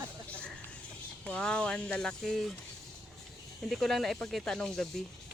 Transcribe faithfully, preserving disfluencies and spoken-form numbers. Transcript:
Wow, ang lalaki. Hindi ko lang naipakita nung gabi.